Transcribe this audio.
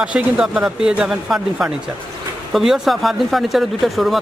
পাশেই কিন্তু আপনারা পেয়ে যাবেন ফারদিন ফার্নিচার। তো ভিউয়ার্স, ফারদিন ফার্নিচারের দুইটা শোরুম।